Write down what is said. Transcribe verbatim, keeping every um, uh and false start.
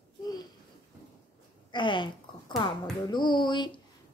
Ecco, comodo lui.